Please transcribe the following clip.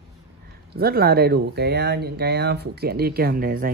Rất là đầy đủ những cái phụ kiện đi kèm để dành.